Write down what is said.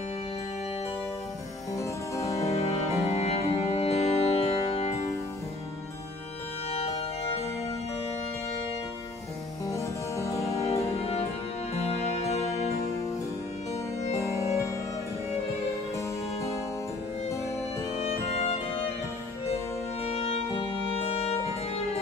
(no speech)